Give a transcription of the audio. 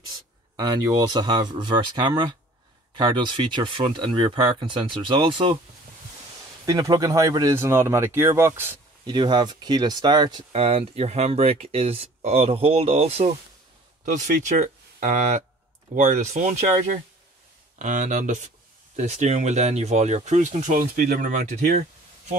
And you also have reverse camera. Car does feature front and rear parking sensors also. Being a plug-in hybrid, it is an automatic gearbox. You do have keyless start, and your handbrake is auto hold also. Does feature a wireless phone charger, and on the steering wheel then you've all your cruise control and speed limiter mounted here.